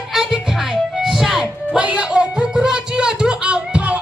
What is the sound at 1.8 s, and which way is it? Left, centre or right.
Music, centre.